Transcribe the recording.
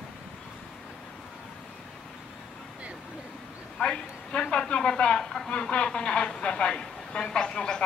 はい、先発の方、各コートに入ってください。先発の方。